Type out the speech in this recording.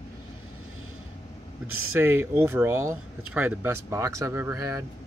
Would say overall, it's probably the best box I've ever had.